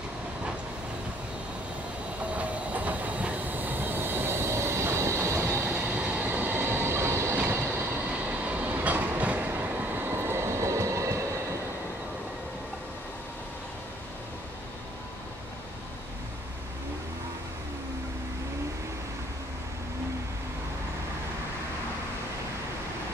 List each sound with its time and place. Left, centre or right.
2.3 s train: centre; by 5.7 s right
5.7 s train: right
6.2 s train: right
8.1 s train: centre; by 11.2 s right